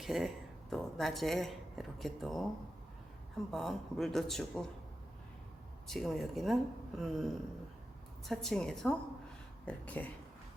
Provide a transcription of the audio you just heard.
이렇게 또 낮에 이렇게 또 한번 물도 주고, 지금 여기는 4층에서 이렇게.